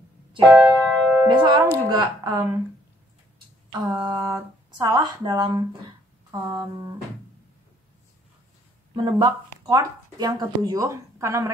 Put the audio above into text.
C. Biasa orang juga salah dalam menebak chord yang ketujuh karena mereka